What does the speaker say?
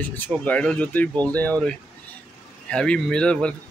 इसको ब्राइडल जूते भी बोलते हैं और heavy mirror work.